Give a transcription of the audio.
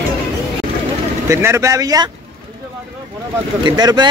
कितने रुपए है भैया? कितने रुपए?